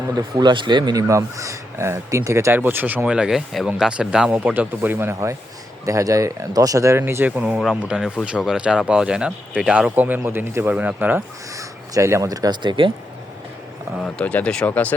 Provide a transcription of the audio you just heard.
মধ্যে ফুল আসলে মিনিমাম 3 থেকে 4 বছর সময় লাগে এবং গাছের দামও পর্যাপ্ত পরিমাণে হয়। দেখা যায় 10,000-এর নিচে কোনো রামবুটানের ফুল সহকারে চারা পাওয়া যায় না। তো এটা আরও কমের মধ্যে নিতে পারবেন আপনারা চাইলে আমাদের কাছ থেকে। তো যাদের শখ আছে।